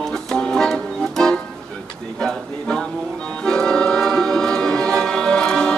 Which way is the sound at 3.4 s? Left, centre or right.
Centre.